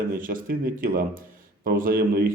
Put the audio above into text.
Частини тіла, про взаємну їх.